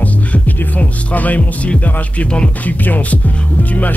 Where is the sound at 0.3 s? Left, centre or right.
Left.